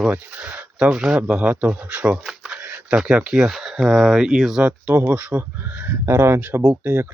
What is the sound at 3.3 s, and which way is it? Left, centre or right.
Speech, centre.